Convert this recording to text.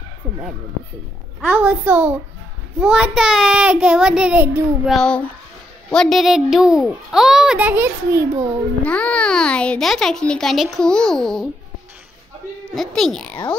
So bad with the signal. I was so, what the heck? What did it do, bro? What did it do? Oh, that hits me, bro. Nice. That's actually kind of cool. Nothing else.